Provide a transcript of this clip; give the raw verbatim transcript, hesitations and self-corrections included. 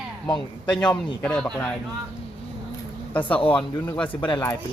มองแต่ย่อมนี่ก็ได้บักลายนี่ แต่สะออนอยู่นึกว่าสิบ่ได้หลายเป็น